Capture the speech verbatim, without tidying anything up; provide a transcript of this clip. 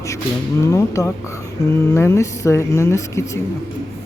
Ну так, не, низькі, не низькі ціни.